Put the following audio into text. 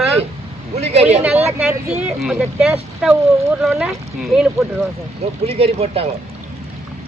புளிக்கறி. புளி நல்லா கரைச்சி கொஞ்சம் டேஸ்ட்டாக ஊறினோடனே மீன் போட்டுருவோம் சார். இதோ புளிக்கறி போட்டாங்க.